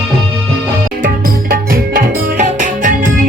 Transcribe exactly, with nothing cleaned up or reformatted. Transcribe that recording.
(no speech)